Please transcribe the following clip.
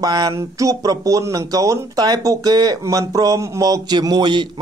បានជួបប្រពន្ធនិងកូន តែពួកគេមិនព្រមមកជាមួយ។